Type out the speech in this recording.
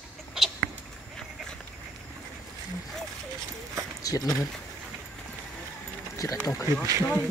Chết luôn. Chết ở trong khuyên.